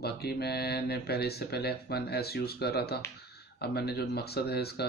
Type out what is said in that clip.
बाकी मैंने पहले इससे पहले F1S use कर रहा था। अब मैंने जो मकसद है इसका।